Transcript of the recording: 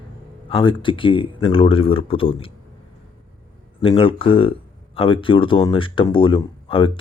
ആ വ്യക്തിക്ക് നിങ്ങളോടൊരു വെറുപ്പ് തോന്നി. നിങ്ങൾക്ക് ആ വ്യക്തിയോട് തോന്നുന്ന ഇഷ്ടം പോലും ആ വ്യക്തി.